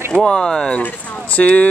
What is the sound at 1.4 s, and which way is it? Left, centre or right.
Speech, left.